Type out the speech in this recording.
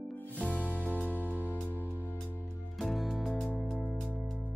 (no speech)